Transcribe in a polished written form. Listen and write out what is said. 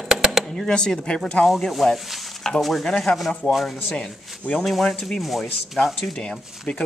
And you're going to see the paper towel get wet, but we're going to have enough water in the sand. We only want it to be moist, not too damp, because